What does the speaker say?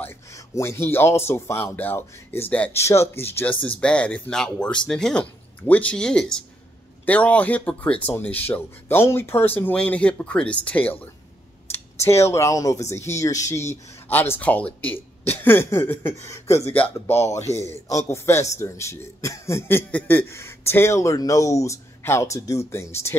When he also found out is that Chuck is just as bad, if not worse than him, which he is. They're all hypocrites on this show. The only person who ain't a hypocrite is Taylor. Taylor, I don't know if it's a he or she. I just call it it. Because it got the bald head. Uncle Fester and shit. Taylor knows how to do things.